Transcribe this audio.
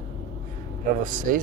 Pra vocês.